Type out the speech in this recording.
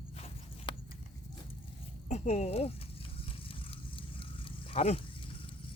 โอ้โห ทัน